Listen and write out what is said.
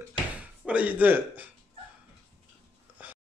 What are you doing?